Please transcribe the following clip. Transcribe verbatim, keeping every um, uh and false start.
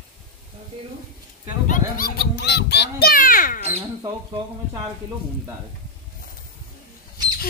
करो घरे हमने कभी भुट्टा नहीं, यहाँ सौ सौ में चार किलो भूनता है।